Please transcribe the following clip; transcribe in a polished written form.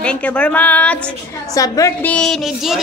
Thank you very much sa birthday ni Jenny.